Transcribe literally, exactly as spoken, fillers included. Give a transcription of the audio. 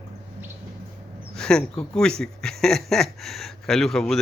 Кукусик. Калюха буде.